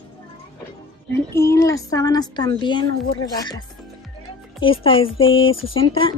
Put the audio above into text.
En las sábanas también hubo rebajas. Esta es de 60.